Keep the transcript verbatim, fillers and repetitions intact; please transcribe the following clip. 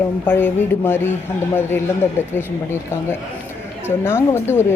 பழைய வீடு மாதிரி அந்த மாதிரி எல்லாம் தான் டெக்கரேஷன் பண்ணியிருக்காங்க. ஸோ நாங்கள் வந்து ஒரு.